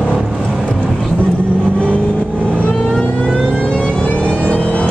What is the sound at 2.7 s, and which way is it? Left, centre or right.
Vehicle, centre.